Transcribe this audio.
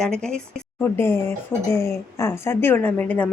Guys, food food. സദ്യ ഉണ്ണാൻ വേണ്ടി നമ്മൾ.